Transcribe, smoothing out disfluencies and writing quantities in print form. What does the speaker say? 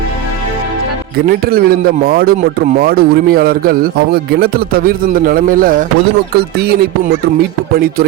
கிணற்றில் விழுந்த மாடு மற்றும் மாடு உரிமையாளர்கள் அவங்க கிணத்துல தவிர்த்த நிலைமையில பொதுமக்கள் தீயணைப்பு மற்றும் மீட்பு பணித்துறை.